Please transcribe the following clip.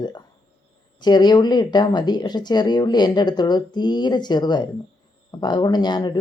ചെറിയ ഉള്ളി ഇട്ടാൽ മതി. പക്ഷെ ചെറിയ ഉള്ളി എന്റെ അടുത്തുള്ളത് തീരെ ചെറുതായിരുന്നു. അപ്പോൾ അതുകൊണ്ട് ഞാനൊരു